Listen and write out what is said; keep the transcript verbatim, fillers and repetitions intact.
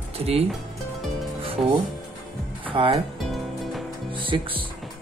Three, four, five, six.